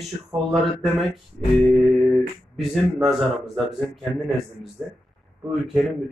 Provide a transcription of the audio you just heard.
Gençlik kolları demek bizim nazarımızda, bizim kendi nezdimizde bu ülkenin